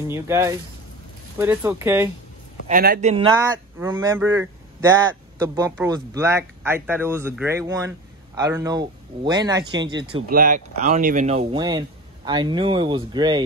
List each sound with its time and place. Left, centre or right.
0.1 s speech: centre
2.7 s speech: right
3.3 s speech: centre
10.3 s speech: right